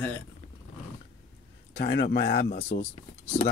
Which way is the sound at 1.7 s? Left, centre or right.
Left.